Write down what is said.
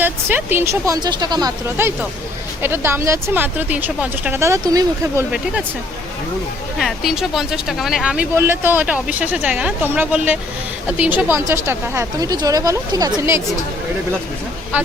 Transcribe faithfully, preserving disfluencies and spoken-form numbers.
যাচ্ছে তিনশো পঞ্চাশ টাকা মাত্র, তাই তো? এটার দাম যাচ্ছে মাত্র তিনশো পঞ্চাশ টাকা। দাদা, তুমি মুখে বলবে, ঠিক আছে? হ্যাঁ, তিনশো পঞ্চাশ টাকা। মানে আমি বললে তো এটা অবিশ্বাসের জায়গা না, তোমরা বললে তিনশো পঞ্চাশ টাকা। হ্যাঁ, তুমি একটু জোরে বলো। ঠিক আছে, নেক্সট। এটা ব্লাউজ পিস, হ্যাঁ।